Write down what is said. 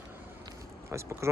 Ось покажу.